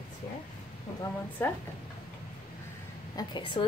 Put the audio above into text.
Here. Hold on one sec. Okay, so